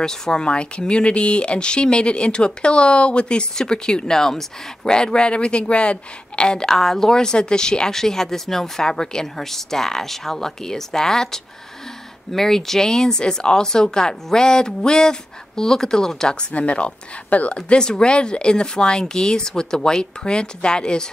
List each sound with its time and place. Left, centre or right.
0.0 s speech: centre